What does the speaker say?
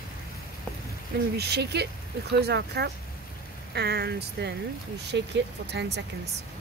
Then we shake it, we close our cap, and then we shake it for 10 seconds.